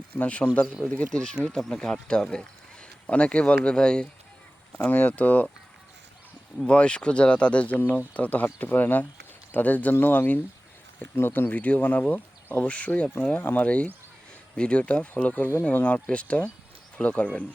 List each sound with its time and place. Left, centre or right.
0.2 s speech: left
1.5 s speech: centre
4.9 s speech: left
6.7 s speech: left